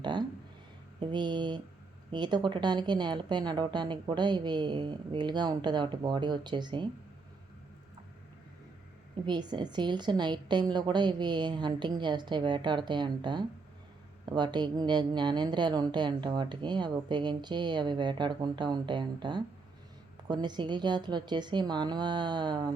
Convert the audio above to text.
ఇవి ఈత కొట్టడానికి, నేలపై నడవటానికి కూడా ఇవి వీలుగా ఉంటుంది వాటి బాడీ వచ్చేసి. ఇవి సీల్స్ నైట్ టైంలో కూడా ఇవి హంటింగ్ చేస్తాయి, వేటాడతాయి అంట. వాటి జ్ఞానేంద్రియాలు ఉంటాయంట వాటికి, అవి ఉపయోగించి అవి వేటాడుకుంటూ ఉంటాయంట. కొన్ని సీల్ జాతులు వచ్చేసి మానవ.